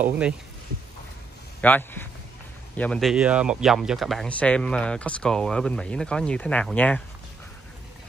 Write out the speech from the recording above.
Uống đi. Rồi, giờ mình đi một vòng cho các bạn xem Costco ở bên Mỹ nó có như thế nào nha.